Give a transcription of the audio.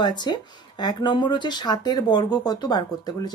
আছে। 1 নম্বর হচ্ছে 7-এর বর্গ কত বার করতে বলেছে।